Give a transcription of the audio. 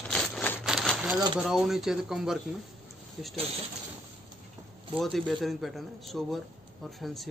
ज़्यादा भरा नहीं चाहिए तो कम वर्क में इस टाइप का बहुत ही बेहतरीन पैटर्न है, सोबर और फैंसी।